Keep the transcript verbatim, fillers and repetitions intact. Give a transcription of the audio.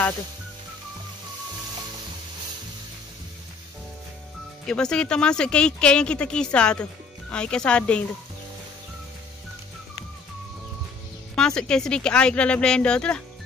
Tu. Okey, lepas tu kita masukkan ikan yang kita kisar tu. Ha, ikan sardin tu. Masukkan sedikit air ke dalam blender tu lah.